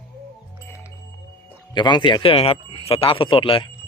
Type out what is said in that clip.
เดี๋ยวฟังเสียงเครื่องครับ สตาร์ทสดๆเลย